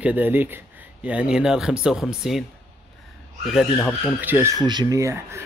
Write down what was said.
كذلك، يعني هنا ال 55 غادي نهبطوا نكتشفوا جميع.